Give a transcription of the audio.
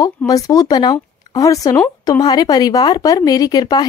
मजबूत बनाओ। और सुनो, तुम्हारे परिवार पर मेरी कृपा है।